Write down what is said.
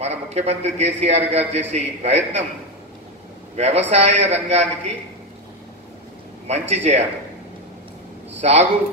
మన ముఖ్యమంత్రి కేసీఆర్ గారు చేసే ఈ ప్రయత్నం వ్యవసాయ రంగానికి మంచి చేయాలి. సాగు.